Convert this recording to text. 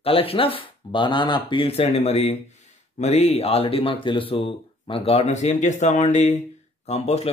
Collection of banana peels అండి. మరి already మనకు తెలుసు, మన గార్డెనర్స్ ఏం చేస్తామండి, కంపోస్ట్లో.